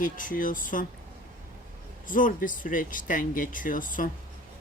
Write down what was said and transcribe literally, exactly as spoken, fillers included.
Geçiyorsun. Zor bir süreçten geçiyorsun.